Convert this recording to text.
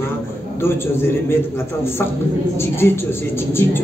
དོ་ཅོ་ཟེར་རེ་མེད། ང་ཏང་སག་གཅིག་སྒྲིལ་ཅོས་སེ་གཅིག་གཅིག་ཅོས།